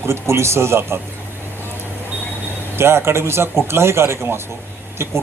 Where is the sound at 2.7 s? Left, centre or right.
Right.